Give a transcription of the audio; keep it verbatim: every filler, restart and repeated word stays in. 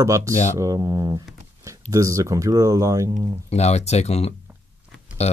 But Yeah. um, this is a computer line. Now I take on.